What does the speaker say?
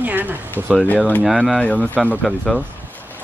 Ana. Pozolería Doña Ana. ¿Y dónde están localizados?